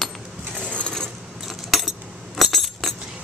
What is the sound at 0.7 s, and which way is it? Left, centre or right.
Pulleys, left.